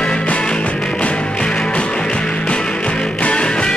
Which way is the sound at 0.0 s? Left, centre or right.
Left.